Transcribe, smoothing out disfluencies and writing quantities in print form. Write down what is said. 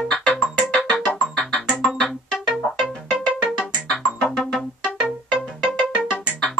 (no speech)